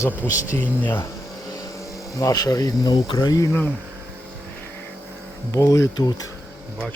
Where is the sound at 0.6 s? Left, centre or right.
Left.